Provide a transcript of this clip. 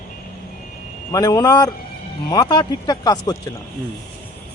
মানে ওনার মাথা ঠিকঠাক কাজ করছে না।